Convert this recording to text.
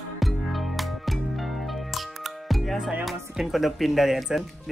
Ya, saya masukin kode PIN dari AdSense.